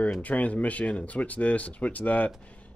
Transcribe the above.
and transmission and switch this and switch that.